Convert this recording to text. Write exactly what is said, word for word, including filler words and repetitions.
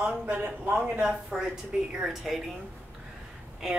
Long, but it, long enough for it to be irritating.